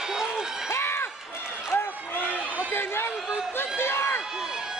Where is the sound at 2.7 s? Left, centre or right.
Left.